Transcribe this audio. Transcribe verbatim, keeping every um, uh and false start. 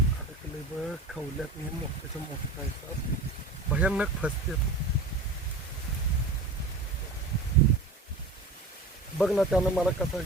अडकलंय बघ खवल्यात मी, मोठ्याच्या मोठा आहे साप. भयानक फसते. बघ ना, त्यानं मला कसा.